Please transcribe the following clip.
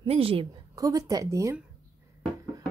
منجيب كوب التقديم.